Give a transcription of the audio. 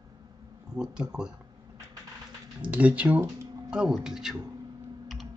Вот такой. Для чего? А вот для чего.